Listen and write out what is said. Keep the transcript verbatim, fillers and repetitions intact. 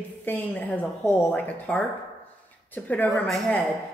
Thing that has a hole, like a tarp, to put over my head.